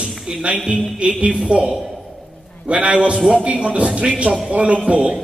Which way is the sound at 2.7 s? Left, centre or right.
Right.